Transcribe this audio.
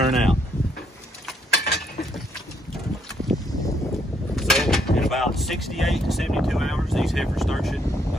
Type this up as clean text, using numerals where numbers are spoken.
Turn out. So in about 68 to 72 hours, these heifers start